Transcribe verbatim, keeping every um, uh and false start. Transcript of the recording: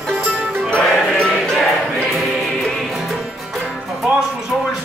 Where did it get me? My boss was always